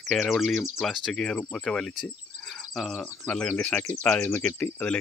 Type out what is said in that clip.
കേരവള്ളിയും plastic കയറും ഒക്കെ വലിച്ച് നല്ല കണ്ടീഷനാക്കി താഴെ നിന്ന് കെട്ടി അതിലേക്ക്.